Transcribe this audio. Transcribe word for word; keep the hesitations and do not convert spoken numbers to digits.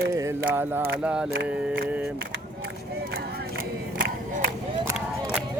La la la le.